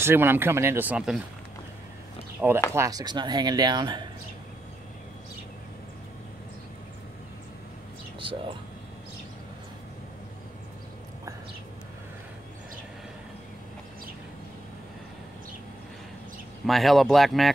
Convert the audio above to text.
See, when I'm coming into something, all that plastic's not hanging down. So my Hella Blackmaxx